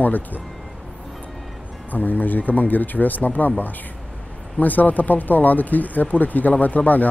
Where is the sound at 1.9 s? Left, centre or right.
Left.